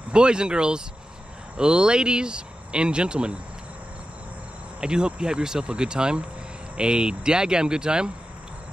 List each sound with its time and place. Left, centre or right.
0.1 s speech: right
4.7 s speech: right